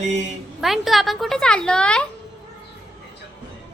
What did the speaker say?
बंटू, आपण कुठे चाललोय?